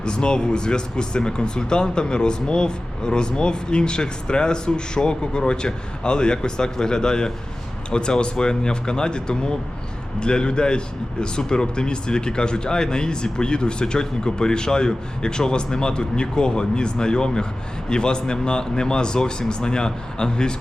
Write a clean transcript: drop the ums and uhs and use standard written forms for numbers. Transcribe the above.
Знову зв'язку з цими консультантами, розмов інших, стресу, шоку. Коротше, але якось так виглядає оце освоєння в Канаді. Тому для людей супероптимістів, які кажуть: "Ай, на easy, поїду, все чотенько порішаю". Якщо у вас нема тут нікого, ні знайомих, і у вас нема зовсім знання англійської.